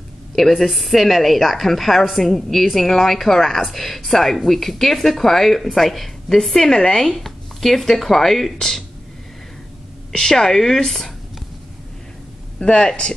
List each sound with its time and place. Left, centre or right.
0.4 s a woman's voice: centre
10.1 s speech: centre
12.6 s speech: left